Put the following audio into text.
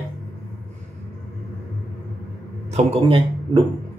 Thông cống nhanh, đúng.